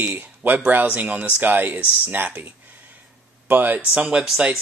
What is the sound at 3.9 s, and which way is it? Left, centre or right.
Speech, centre.